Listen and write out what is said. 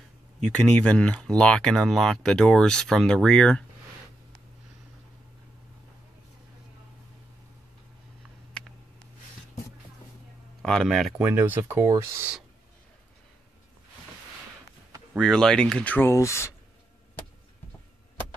You can even lock and unlock the doors from the rear. Automatic windows, of course. Rear lighting controls.